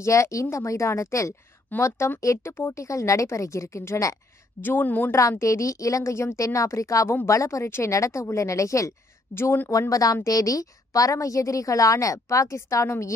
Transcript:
இந்த மைதானத்தில் மொத்தம் 8 போட்டிகள் நடைபெற இருக்கின்றன. ஜூன் 3ஆம் தேதி இலங்கையும் தென்னாப்பிரிக்காவும் பலப்பரீட்சை நடத்தவுள்ள நிலையில் ஜூன் 9ஆம் தேதி பரம எதிரிகளான பாகிஸ்தானும்